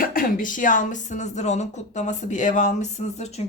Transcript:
Bir şey almışsınızdır, onun kutlaması, bir ev almışsınızdır. Çünkü